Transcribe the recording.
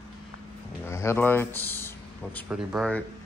We got headlights, looks pretty bright.